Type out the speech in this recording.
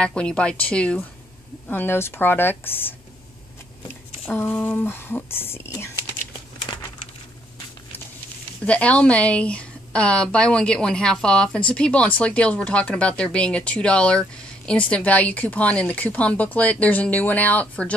When you buy two on those products. Let's see. The Almay, buy one, get one half off. And some people on Slick Deals were talking about there being a $2 instant value coupon in the coupon booklet. There's a new one out for